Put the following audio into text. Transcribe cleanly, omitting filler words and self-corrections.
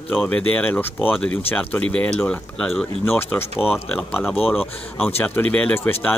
Vedere lo sport di un certo livello, il nostro sport, la pallavolo a un certo livello, e quest'anno.